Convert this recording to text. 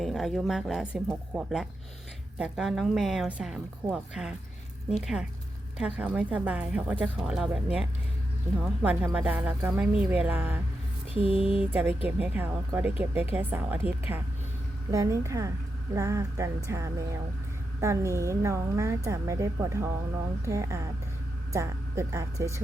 อายุมากแล้ว 16 ขวบแล้ว แล้วก็น้องแมว 3 ขวบค่ะ นี่ค่ะ ถ้าเขาไม่สบายเขาก็จะขอเราแบบเนี้ย เนาะวันธรรมดาเราก็ไม่มีเวลาที่จะไปเก็บให้เขา ก็ได้เก็บได้แค่เสาร์อาทิตย์ค่ะ และนี่ค่ะรากกัญชาแมว ตอนนี้น้องน่าจะไม่ได้ปวดท้องน้องแค่อาจ จะอึดอัดเฉ